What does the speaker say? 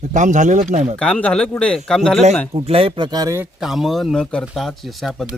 हे काम झालेलंच नाही मग. काम झालं कुठे? काम झालंच नाही. कुठल्याही प्रकारे कामं न करताच अशा पद्धतीने.